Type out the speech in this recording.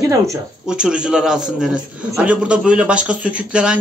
Yine uçar. Uçurucular alsın deniz. Amca burada böyle başka sökükler hangi?